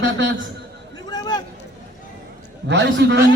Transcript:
अर्थातच वायसी.